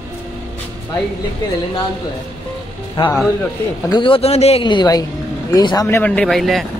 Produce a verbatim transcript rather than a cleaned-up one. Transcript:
भाई लिख के ले ले, नान तो है। हाँ। तंदूरी रोटी। क्योंकि वो तूने देख ली थी भाई, ये सामने बन रही भाई ले।